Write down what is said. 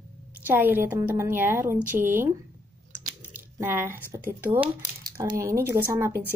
cair ya teman-teman ya, runcing. Nah, seperti itu. Kalau yang ini juga sama.